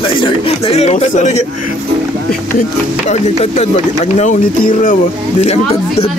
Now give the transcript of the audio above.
Lain ang tadtad. Ang tadtad ba? Ang naong gitira ba? Dili ang tadtad.